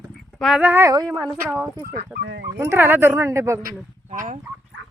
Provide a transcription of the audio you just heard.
माझा हाय हो, हे माणूस राहावं की शेतात. म्हणून तर आला धरून आणले बघ म्हणून. हा.